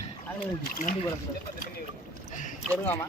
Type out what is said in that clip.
நண்டு போகிறோம். சரிங்கம்மா.